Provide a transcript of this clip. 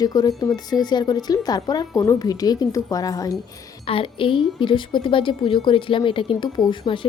করে তোমাদের সঙ্গে শেয়ার করেছিলাম, তারপর আর কোনো ভিডিও কিন্তু করা হয়নি। আর এই বৃহস্পতিবার যে পুজো করেছিলাম এটা কিন্তু পৌষ মাসের।